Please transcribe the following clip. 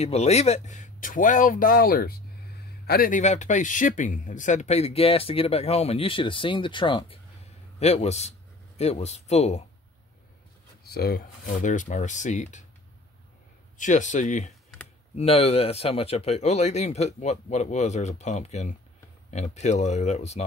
You believe it? $12. I didn't even have to pay shipping. I just had to pay the gas to get it back home. And you should have seen the trunk. It was full. So, oh, there's my receipt. Just so you know that's how much I paid. Oh, they didn't even put what it was. There's a pumpkin and a pillow. That was not.